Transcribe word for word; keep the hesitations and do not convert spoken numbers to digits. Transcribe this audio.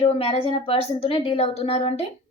Marriage అయిన పర్సన్తోనే deal అవుతున్నారు అంటే.